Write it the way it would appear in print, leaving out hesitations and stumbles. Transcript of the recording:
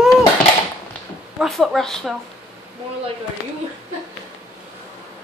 My footrest fell. More like, are you?